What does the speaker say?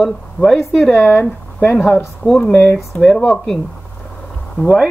Why she ran when her schoolmates were walking? Why